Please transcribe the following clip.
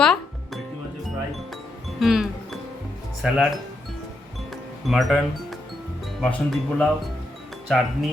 ভেটকি মাছের fry, salad, mutton, বাসন্তী পোলাও, চাটনি।